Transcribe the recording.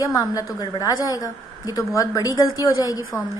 मामला तो गड़बड़ा जाएगा, ये तो बहुत बड़ी गलती हो जाएगी फर्म में।